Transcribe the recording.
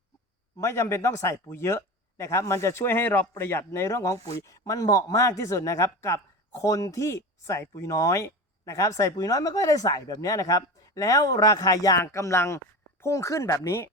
ไม่จำเป็นต้องใส่ปุ๋ยเยอะนะครับ มันจะช่วยให้เราประหยัดในเรื่องของปุ๋ย มันเหมาะมากที่สุดนะครับ กับคนที่ใส่ปุ๋ยน้อยนะครับ ใส่ปุ๋ยน้อยไม่ค่อยได้ใส่แบบนี้นะครับ แล้วราคายางกำลังพุ่งขึ้นแบบนี้